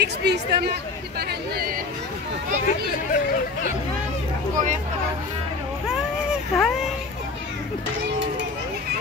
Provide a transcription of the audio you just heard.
Ikke spise dem. Gå efter. Hej, hej.